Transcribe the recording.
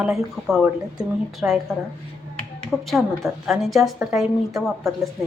मलाही खूप आवडलं, तुम्हीही ट्राय करा, खूप छान होतात. आणि जास्त काही मी इथं वापरलंच नाही.